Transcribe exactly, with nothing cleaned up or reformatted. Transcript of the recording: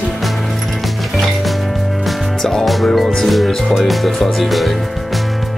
So all Boo wants to do is play with the fuzzy thing.